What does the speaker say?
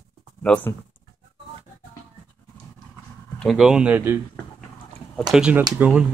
Nothing. Don't go in there, dude. I told you not to go in there.